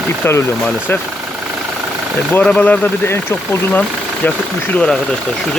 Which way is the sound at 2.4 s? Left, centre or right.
Centre.